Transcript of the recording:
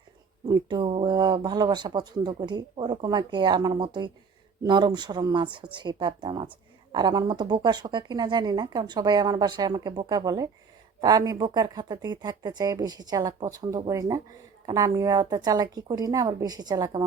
একটু ভালোবাসা পছন্দ করি, ওরকম আর কি। আমার মতোই নরম সরম মাছ হচ্ছে এই পাবদা মাছ। আর আমার মতো বোকা শোকা কিনা জানি না, কারণ সবাই আমার বাসায় আমাকে বোকা বলে। তা আমি বোকার খাতাতেই থাকতে চাই, বেশি চালাক পছন্দ করি না, কারণ আমি অত চালাকি করি না, আবার বেশি চালাক আমার।